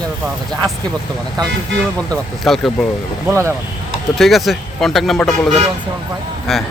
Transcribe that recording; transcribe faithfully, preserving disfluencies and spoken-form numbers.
পাওয়া গেছে আজকে বর্তমানে, কালকে কি হবে বলতে পারতেছি কালকে বলা যাবে না। বলা যাবে না। তো ঠিক আছে, কন্ট্যাক্ট নাম্বারটা বলে দেন। One seven five হ্যাঁ।